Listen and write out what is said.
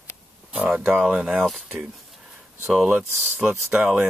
Dial in altitude. So let's dial in.